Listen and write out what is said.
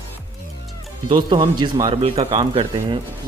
दोस्तों, हम जिस मार्बल का काम करते हैं